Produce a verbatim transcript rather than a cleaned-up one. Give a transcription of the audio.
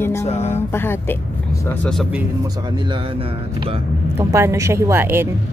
Yun ang pahati. Sa sasabihin mo sa kanila na, di ba? Kung paano siya hiwain.